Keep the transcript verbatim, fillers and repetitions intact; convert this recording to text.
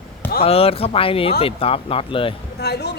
เปิดเข้าไปนี่ติดท็อปน็อตเลย ถ่ายรูป